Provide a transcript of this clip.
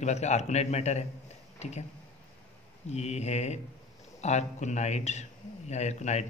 बाद का आर्कोनाइड मैटर है, ठीक है, ये है आर्कोनाइड या एर्कोनाइड।